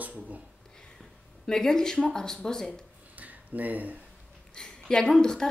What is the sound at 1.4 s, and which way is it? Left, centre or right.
Speech, centre.